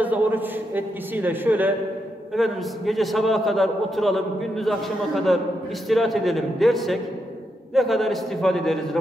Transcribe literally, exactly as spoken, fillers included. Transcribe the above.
Da oruç etkisiyle şöyle efendim gece sabaha kadar oturalım, gündüz akşama kadar istirahat edelim dersek ne kadar istifade ederiz?